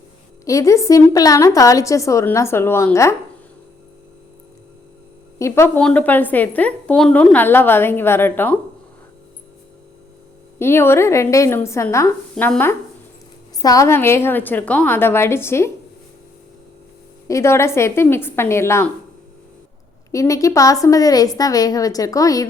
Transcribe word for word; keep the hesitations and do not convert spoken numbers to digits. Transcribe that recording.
இது சிம்பிளான தாளித்த சோறுன்னு தான் சொல்லுவாங்க. இப்போ பூண்டு பல் சேர்த்து பூண்டும் நல்லா வதங்கி வரட்டும். இனி ஒரு ரெண்டே நிமிஷம்தான். நம்ம சாதம் வேக வச்சுருக்கோம், அதை வடித்து இதோட சேர்த்து மிக்ஸ் பண்ணிடலாம். இன்றைக்கி பாசுமதி ரைஸ் தான் வேக வச்சுருக்கோம். இது.